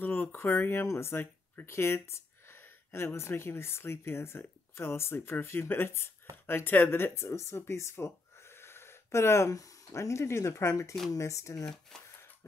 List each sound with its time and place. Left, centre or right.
0.0 s speech: left
11.6 s speech: centre